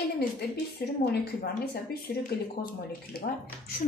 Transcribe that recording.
Elimizde bir sürü molekül var. Mesela bir sürü glikoz molekülü var.